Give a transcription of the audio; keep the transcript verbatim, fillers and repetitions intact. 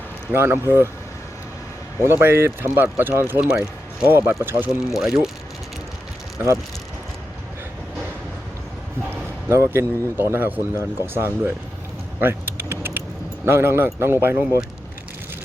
งานอำเภอ ผมต้องไปทำบัตรประชาชนใหม่ เพราะว่าบัตรประชาชนหมดอายุนะครับ แล้วก็กินต่อหน้าคนงานก่อสร้างด้วย ไป นั่งนั่งนั่งนั่งลงไปนั่งลงไป